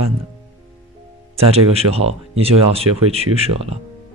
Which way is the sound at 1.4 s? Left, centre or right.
Right.